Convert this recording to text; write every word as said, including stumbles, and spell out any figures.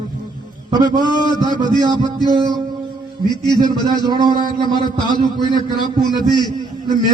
તમે બધા બધી આપત્તિઓ વીતી છે, બધા જાણો, એટલે મારે તાજું કોઈને કરાવવું નથી. એટલે.